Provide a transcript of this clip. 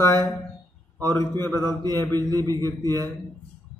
है और ऋतुएं बदलती हैं, बिजली भी गिरती है।